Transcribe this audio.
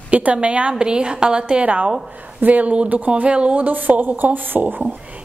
E também abrir a lateral, veludo com veludo, forro com forro.